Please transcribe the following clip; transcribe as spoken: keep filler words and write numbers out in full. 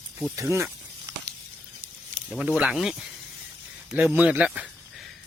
พูดถึงอ่ะ เดี๋ยวมาดูหลังนี่ เริ่มมืดแล้ว